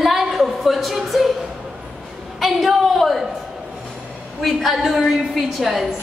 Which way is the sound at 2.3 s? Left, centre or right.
Centre.